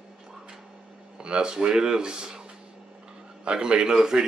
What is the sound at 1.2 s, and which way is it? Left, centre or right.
Speech, right.